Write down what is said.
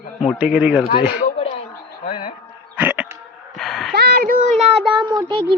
मोठेगिरी करते. शार्दूल दादा मोठे.